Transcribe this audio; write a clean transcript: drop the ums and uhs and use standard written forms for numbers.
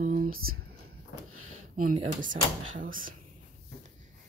Rooms on the other side of the house.